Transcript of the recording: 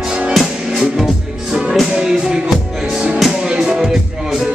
We gon' make some noise, we gon' make some noise for the girls.